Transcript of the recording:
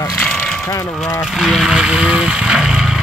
Kind of rocky in over here.